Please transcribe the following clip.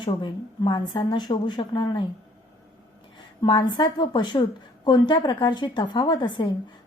शोभेल, माणसांना शोभू शकणार नाही. माणसात व पशुत कोणत्या प्रकारची तफावत असेल?